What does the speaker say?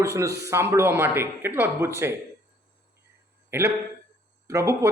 પુરુષને સાંભળવા માટે. કેટલો અદ્ભુત છે! એટલે પ્રભુ.